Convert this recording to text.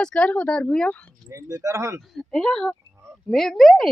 कर हो तार भैया। मैं बे कर हन। मैं बे।